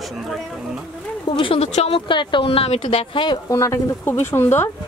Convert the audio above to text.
সুন্দর একটা ওড়না, খুবই সুন্দর চমৎকার একটা ওড়না। আমি একটু দেখাই, ওড়নাটা কিন্তু খুবই সুন্দর।